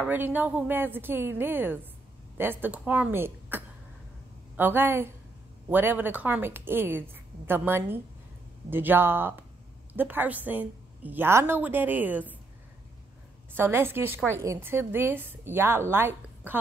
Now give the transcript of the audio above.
Already know who Mazikeen is. That's the karmic. Okay? Whatever the karmic is, the money, the job, the person, y'all know what that is. So let's get straight into this. Y'all like,